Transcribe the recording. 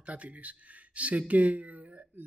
Portátiles. Sé que